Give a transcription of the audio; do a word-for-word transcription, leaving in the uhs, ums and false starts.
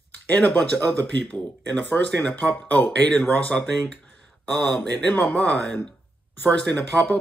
And a bunch of other people. And the first thing that popped, oh, Adin Ross, I think. Um, and in my mind, first thing that popped up.